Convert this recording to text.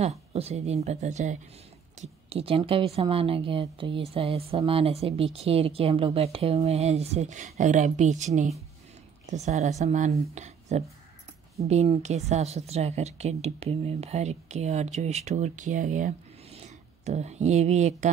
उसी दिन पता चला कि किचन का भी सामान आ गया। तो ये सारे सामान ऐसे बिखेर के हम लोग बैठे हुए हैं, जैसे लग रहा है बेचने। तो सारा सामान सब बिन के साफ़ सुथरा करके डिब्बे में भर के और जो स्टोर किया गया। तो ये भी एक काम।